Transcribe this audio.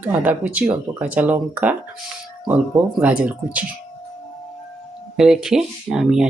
আদা কুচি, অল্প কাঁচা লঙ্কা, অল্প গাজর কুচি রেখে আমি।